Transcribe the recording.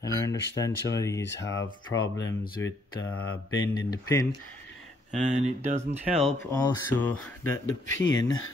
And I understand some of these have problems with bending the pin, and it doesn't help also that the pin